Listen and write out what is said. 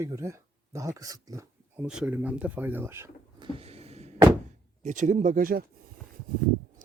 Göre daha kısıtlı. Onu söylememde fayda var. Geçelim bagaja.